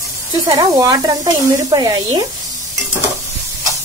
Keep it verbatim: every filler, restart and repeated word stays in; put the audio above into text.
చూసారా, వాటర్ అంతా ఇమిరిపోయాయి.